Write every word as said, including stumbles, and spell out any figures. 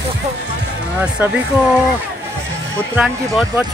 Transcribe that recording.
आ, सभी को उत्तरायण की बहुत बहुत।